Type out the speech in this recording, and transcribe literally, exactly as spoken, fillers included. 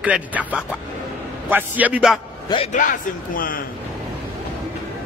Credit afa kwa. Kwasia bi ba. Glass nko ara.